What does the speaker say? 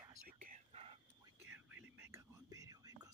We can really make a good video because.